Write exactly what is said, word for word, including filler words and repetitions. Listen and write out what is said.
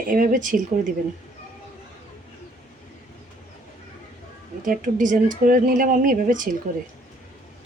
এভাবে ছিল করে দিবেন। এটা একটু ডিজাইন করে নিলাম আমি এভাবে ছিল করে।